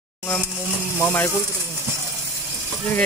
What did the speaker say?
Mo mai kui.